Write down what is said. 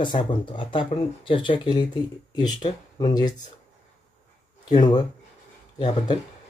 कसा बनतो? आता आपण चर्चा केली ती यीस्ट म्हणजेच किण्व याबद्दल.